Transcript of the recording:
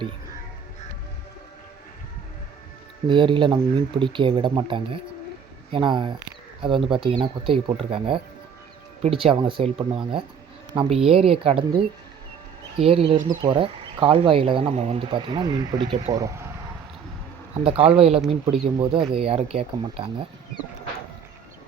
இந்த ஏரியில் நம்ம மீன் பிடிக்க விட மாட்டாங்க. ஏன்னா அது வந்து பார்த்திங்கன்னா குத்தகைக்கு போட்டிருக்காங்க. பிடிச்சு அவங்க சேல் பண்ணுவாங்க. நம்ம ஏரியை கடந்து ஏரியிலேருந்து போகிற கால்வாயில் தான் நம்ம வந்து பார்த்திங்கன்னா மீன் பிடிக்க போகிறோம். அந்த கால்வாயில் மீன் பிடிக்கும்போது அது யாரும் கேட்க மாட்டாங்க.